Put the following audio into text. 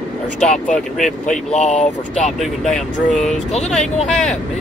Or stop fucking ripping people off, or stop doing damn drugs, because it ain't gonna happen.